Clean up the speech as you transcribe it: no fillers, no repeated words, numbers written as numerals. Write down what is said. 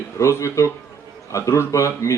Розвиток, а дружба між